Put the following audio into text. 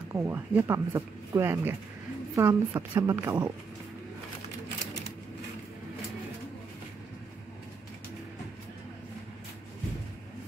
糕啊，150 gram 嘅，37蚊9毫。